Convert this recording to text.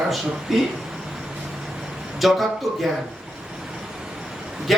শক্তি, যথার্থ জ্ঞান।